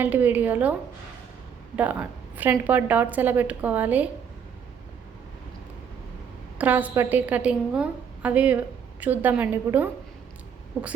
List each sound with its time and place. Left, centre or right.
0.0 s a woman's voice: centre
6.6 s a woman's voice: centre